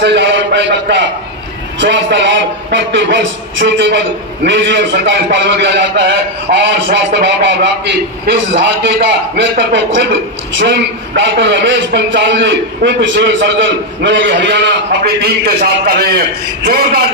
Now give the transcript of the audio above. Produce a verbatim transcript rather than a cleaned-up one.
से ज्यादा रुपए तक का स्वास्थ्य लाभ प्रति वर्ष सूचीबद्ध निजी और सरकारी अस्पताल में दिया जाता है। और स्वास्थ्य विभाग की इस झांकी का नेतृत्व खुद स्वयं डॉक्टर रमेश पंचाल जी, उप सिविल सर्जन निरोगी हरियाणा, अपनी टीम के साथ कर रहे हैं। जोरदार।